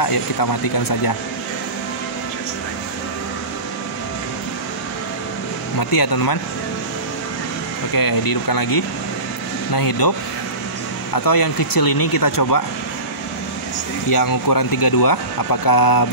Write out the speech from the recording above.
Yuk kita matikan saja. Mati ya teman-teman. Oke, dihidupkan lagi. Nah, hidup. Atau yang kecil ini kita coba, yang ukuran 32, apakah